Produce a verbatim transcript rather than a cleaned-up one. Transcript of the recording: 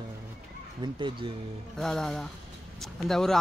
Vintage. அதான் அதான் அதான் அந்த ஒரு.